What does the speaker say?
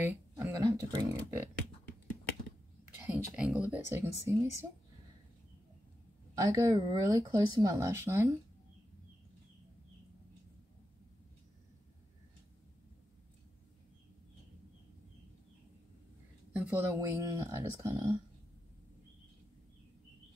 I'm gonna have to bring you a bit, change angle a bit so you can see me still. I go really close to my lash line. And for the wing, I just kind of